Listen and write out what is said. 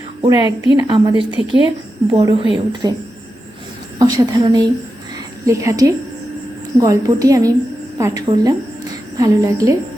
ওরা একদিন আমাদের থেকে বড় হয়ে উঠবে। অসাধারণ এই লেখাটি, গল্পটি আমি পাঠ করলাম। ভালো লাগলে।